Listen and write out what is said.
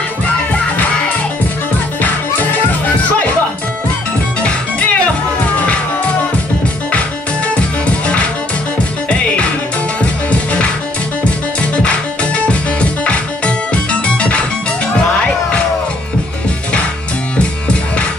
帅的，Yeah，哎，来。